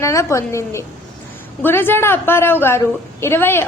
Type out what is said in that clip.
పొందింది. గురజాడ అప్పారావు గారు 20.